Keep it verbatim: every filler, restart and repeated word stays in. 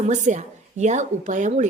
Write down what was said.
समस्या या उपायामुळे.